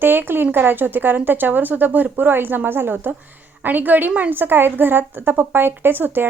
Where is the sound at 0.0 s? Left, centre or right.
Right.